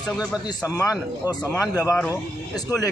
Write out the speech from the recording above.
सबके प्रति सम्मान और समान व्यवहार हो, इसको लेकर।